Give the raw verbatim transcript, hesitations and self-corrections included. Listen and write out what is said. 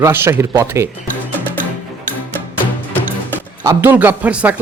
রাজশাহীর পথে। আব্দুল গাফফার।